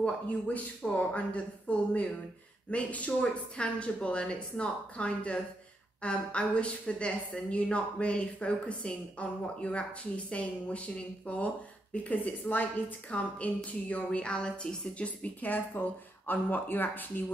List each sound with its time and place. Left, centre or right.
0.0 s a woman's voice: left
15.0 s speech: left